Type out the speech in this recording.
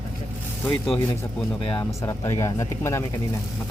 So ito hinog sa puno kaya masarap talaga. Natikman namin kanina.